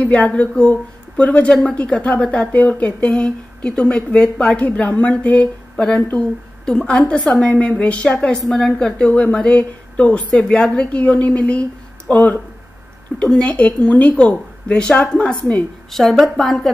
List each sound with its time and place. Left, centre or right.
0.0 s a woman's voice: centre
15.9 s a woman's voice: centre